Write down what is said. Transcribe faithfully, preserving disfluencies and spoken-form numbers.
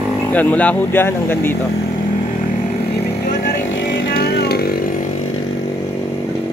Yan, mula ho dyan hanggang dito.